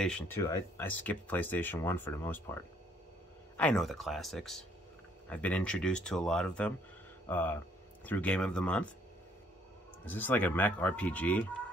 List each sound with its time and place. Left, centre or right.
0.0 s speech: centre
10.0 s speech: centre